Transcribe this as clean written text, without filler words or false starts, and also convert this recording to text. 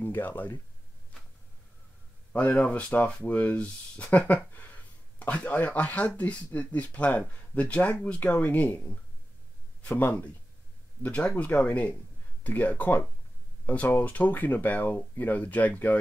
Can get uploaded. And then other stuff was I had this plan. The Jag was going in for Monday. The Jag was going in to get a quote. And so I was talking about, you know, the Jag's going.